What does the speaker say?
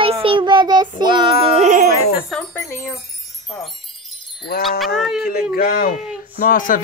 Lencinho umedecido. Mas é só um pelinho, ó. Uau, que legal. Nossa,